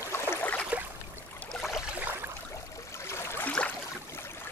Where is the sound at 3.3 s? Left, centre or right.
Centre.